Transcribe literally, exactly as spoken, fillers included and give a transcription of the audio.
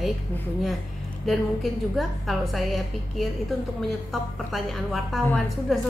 Tentunya. Dan mungkin juga kalau saya pikir itu untuk menyetop pertanyaan wartawan. Hmm. Sudah.